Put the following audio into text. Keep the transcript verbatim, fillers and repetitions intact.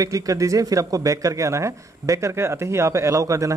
Click कर दीजिए। फिर आपको बैक करके आना है। बैक करके आते ही यहाँ पे अलाउ कर देना है।